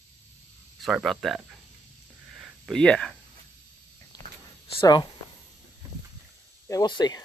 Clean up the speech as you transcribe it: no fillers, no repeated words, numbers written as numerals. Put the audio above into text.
Sorry about that. But yeah. So, yeah, we'll see.